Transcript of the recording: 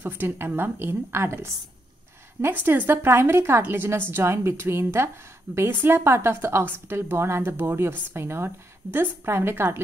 15 mm in adults. Next is the primary cartilaginous joint between the basilar part of the occipital bone and the body of sphenoid. This primary